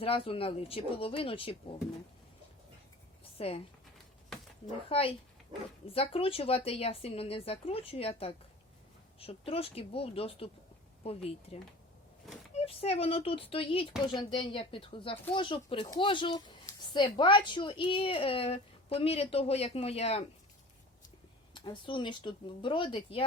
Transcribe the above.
Зразу налив, чи половину, чи повне. Все. Нехай закручувати я сильно не закручую, а так, щоб трошки був доступ повітря. І все, воно тут стоїть. Кожен день я заходжу, приходжу, все бачу і по мірі того, як моя суміш тут бродить, я